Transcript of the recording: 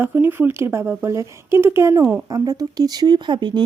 তখনই ফুলকির বাবা বলে, কিন্তু কেন? আমরা তো কিছুই ভাবিনি।